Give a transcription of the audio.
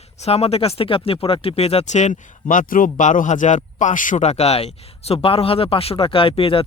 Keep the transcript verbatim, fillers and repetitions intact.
So আমাদের কাছ থেকে আপনি প্রোডাক্টটি পেয়ে যাচ্ছেন মাত্র বারো হাজার পাঁচশো টাকায়। সো বারো হাজার পাঁচশো টাকায় পেয়ে যাচ্ছেন।